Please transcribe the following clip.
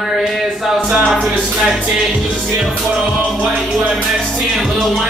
Heads outside, I'm finna smack 10. You just get a photo off white, you at max 10. Lil Wayne.